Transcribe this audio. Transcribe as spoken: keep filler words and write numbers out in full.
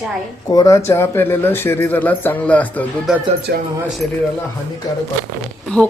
कोरा चहा प्यायलेलं शरीराला चांगलं असतं. दुधाचा चहा हा शरीराला हानिकारक असतो. हो.